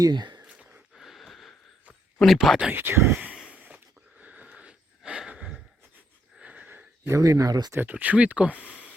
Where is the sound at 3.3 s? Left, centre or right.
Centre.